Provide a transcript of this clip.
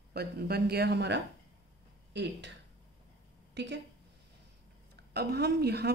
बन गया हमारा 8। ठीक है, अब हम यहाँ।